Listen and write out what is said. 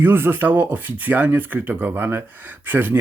Już zostało oficjalnie skrytykowane przez